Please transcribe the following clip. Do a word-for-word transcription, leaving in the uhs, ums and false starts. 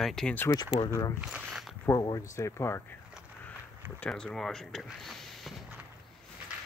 nineteen Switchboard Room, Fort Worden State Park, Fort Townsend, Washington.